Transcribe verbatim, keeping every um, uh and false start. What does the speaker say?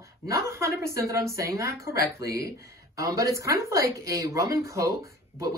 Not one hundred percent that I'm saying that correctly, um, but it's kind of like a rum and Coke, but with